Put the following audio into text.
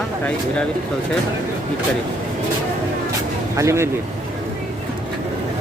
তাই ভিড়াভিড়ি চলছে ইফতারি হালিমের ভিড়।